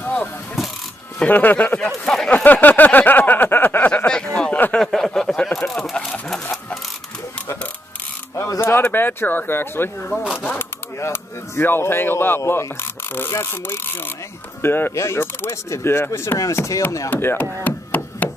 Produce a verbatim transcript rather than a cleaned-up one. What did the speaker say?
Oh my goodness. He's a big one. It's not a bad shark, actually. Yeah, it's He's all tangled up, look. He's got some weight to him, eh? Yeah. Yeah, he's twisted. Yeah. He's twisted around his tail now. Yeah.